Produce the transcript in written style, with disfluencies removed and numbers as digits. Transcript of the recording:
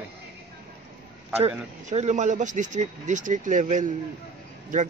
Sir, lumalabas district level drug.